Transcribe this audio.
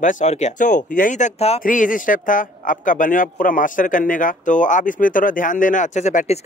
बस और क्या। सो यहीं तक था, 3 इजी स्टेप था आपका बनी हॉप पूरा मास्टर करने का। तो आप इसमें थोड़ा ध्यान देना, अच्छे से प्रैक्टिस।